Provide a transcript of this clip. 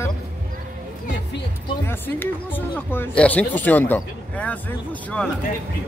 É assim que funciona a coisa. É assim que funciona, então? É assim que funciona.